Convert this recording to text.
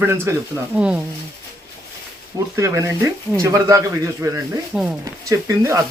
Confidence గా చెప్తున్నాను. పూర్తిగా వినండి, చివరి దాకా వీడియోస్ వినండి. చెప్పింది.